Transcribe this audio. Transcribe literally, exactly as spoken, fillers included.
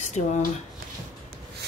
To them.